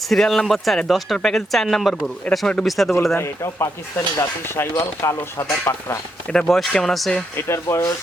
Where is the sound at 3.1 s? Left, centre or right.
Left.